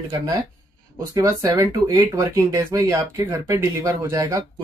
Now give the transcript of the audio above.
करना है। उसके बाद 7 to 8 working days में ये आपके घर पे डिलीवर हो जाएगा।